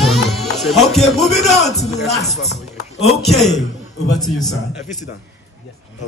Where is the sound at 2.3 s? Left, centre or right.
Left.